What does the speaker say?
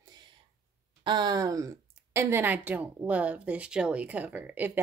And then I don't love this Joey cover, if